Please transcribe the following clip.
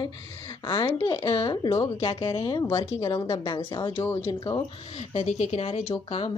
And लोग क्या कह रहे हैं, working along the banks, और जो जिनको नदी के किनारे जो काम।